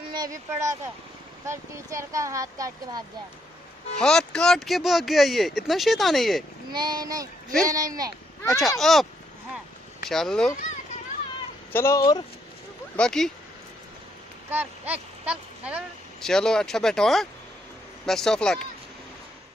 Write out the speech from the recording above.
मैं भी पढ़ा था, पर टीचर का हाथ काट के भाग गया। हाथ काट के भाग गया? ये इतना शैतान है ये? मैं नहीं, फिर? ये नहीं, मैं। अच्छा, आप? हाँ। चलो चलो, और बाकी? कर, चल। चलो अच्छा बैठो। हाँ, best of luck.